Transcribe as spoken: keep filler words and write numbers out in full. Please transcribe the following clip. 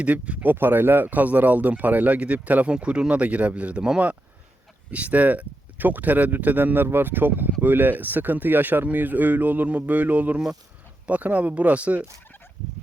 Gidip o parayla, kazları aldığım parayla gidip telefon kuyruğuna da girebilirdim ama işte çok tereddüt edenler var. Çok böyle sıkıntı yaşar mıyız? Öyle olur mu? Böyle olur mu? Bakın abi, burası.